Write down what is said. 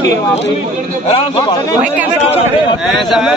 आराम से बात। ऐसा।